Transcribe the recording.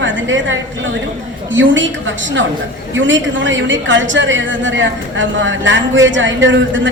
അതിന്റേതായിട്ടുള്ള ഒരു unique ഭക്ഷണമുണ്ട്. Unique നമ്മൾ യുണീക്ക് കൾച്ചർ, എന്താ പറയുക, ലാംഗ്വേജ്, അതിന്റെ ഒരു ഇതെന്ന്.